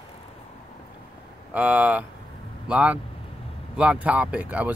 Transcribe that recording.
Vlog topic.